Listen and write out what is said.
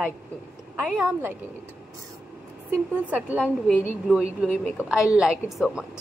Liking it. I am liking it. Simple, subtle and very glowy, glowy makeup. I like it so much.